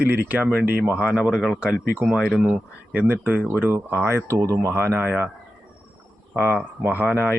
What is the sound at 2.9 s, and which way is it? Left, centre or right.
Speech, right.